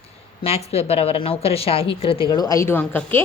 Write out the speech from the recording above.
Max weber ಅವರ ನೌಕರಶಾಹಿ ಕೃತಿಗಳು 5 ಅಂಕಕ್ಕೆ.